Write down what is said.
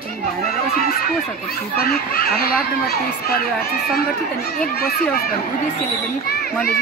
भएन र यसरी स्पोर्ट्सहरूको थ्रु पनि हाम्रो वार्ड नम्बर 23 परिवार चाहिँ सङ्गठित अनि एक बसिरहोस् भन्ने उद्देश्यले पनि मैले।